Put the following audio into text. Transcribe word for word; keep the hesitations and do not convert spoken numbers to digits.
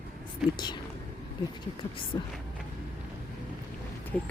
İznik Lefke kapısı. Tek.